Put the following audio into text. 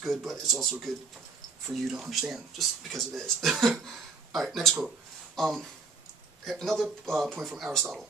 Good, but it's also good for you to understand, just because it is. All right, next quote. Another point from Aristotle.